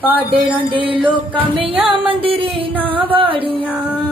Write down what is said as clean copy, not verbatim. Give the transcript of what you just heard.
प्हाड़ें दे लोकां मेइयां मंदरें ना वाड़ियां।